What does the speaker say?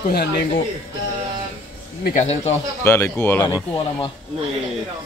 Pikkusen niinku, mikä se nyt on? Välikuolema. Välikuolema. Niin.